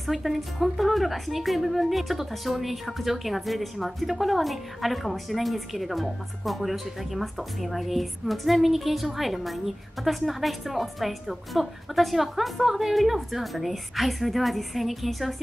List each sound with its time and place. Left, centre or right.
0.0 s a woman's voice: centre